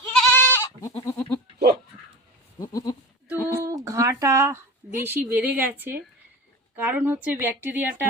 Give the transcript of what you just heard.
তো ঘাটা বেশি বেড়ে গেছে, কারণ হচ্ছে ব্যাকটেরিয়াটা।